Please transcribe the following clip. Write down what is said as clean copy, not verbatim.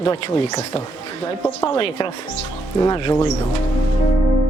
Два чоловіка стало. І попали якраз на наш жилой дом.